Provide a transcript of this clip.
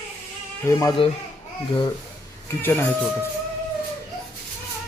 हे माझं घर किचन आहे छोटंसं.